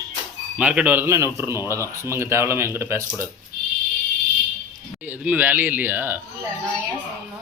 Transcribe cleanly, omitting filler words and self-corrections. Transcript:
Market வரதுல என்ன விட்டுறணும், அவ்வளோதான். சும்மா இங்கே தேவையில்லாம என்கிட்ட பேசக்கூடாது. எதுவுமே வேலையே இல்லையா? இல்லை, நான் ஏன் செய்யணும்?